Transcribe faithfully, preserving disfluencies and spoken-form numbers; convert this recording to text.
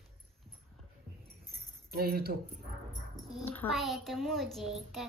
नाही तो. पायात मोजे.